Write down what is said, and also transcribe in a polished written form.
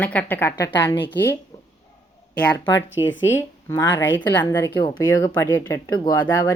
ఆనకట్ట కట్టడానికి ఏర్పాటు చేసి మా రైతులందరికీ ఉపయోగపడేటట్టు గోదావరి.